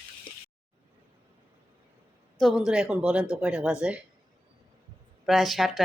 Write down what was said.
তো বন্ধুরা এখন বলেন তো কয়টা বাজে? প্রায় 7টা।